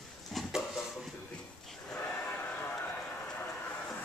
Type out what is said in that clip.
Bus stop from Tooting.